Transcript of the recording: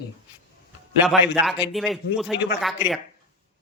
લે ભાઈ, દા કરી ભાઈ, હું થઈ ગયું પણ કાંકરિયા.